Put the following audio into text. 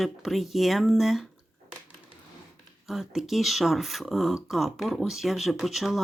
Приємне. Такий шарф капор. Ось я вже почала.